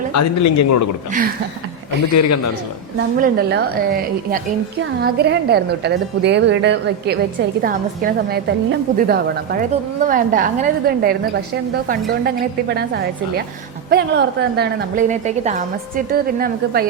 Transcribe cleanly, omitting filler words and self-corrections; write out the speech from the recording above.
അതിന്റെ ലിങ്ക് ഞങ്ങളോട് കൊടുക്കാം, ഒന്ന് കയറി കണ്ടാൽ മനസ്സിലാവും. നമ്മളുണ്ടല്ലോ, എനിക്ക് ആഗ്രഹം ഉണ്ടായിരുന്നു കേട്ടോ. അതായത് പുതിയ വീട് വെച്ച് എനിക്ക് താമസിക്കുന്ന സമയത്തെല്ലാം പുതിയതാവണം, പഴയതൊന്നും വേണ്ട, അങ്ങനെ ഒരു ഇതുണ്ടായിരുന്നു. പക്ഷെ എന്തോ കണ്ടുകൊണ്ട് അങ്ങനെ എത്തിപ്പെടാൻ സാധിച്ചില്ല. അപ്പൊ ഞങ്ങൾ ഓർത്തത് എന്താണ്, നമ്മൾ ഇതിനകത്തേക്ക് താമസിച്ചിട്ട് പിന്നെ നമുക്ക് പയ്യെ.